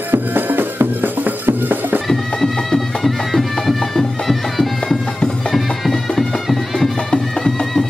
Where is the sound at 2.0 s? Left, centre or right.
Centre.